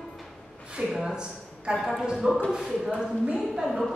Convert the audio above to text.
figures, Calcutta's local figures made by local